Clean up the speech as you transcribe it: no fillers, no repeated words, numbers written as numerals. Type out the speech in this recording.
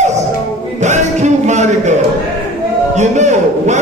Thank you, mighty God. You know, when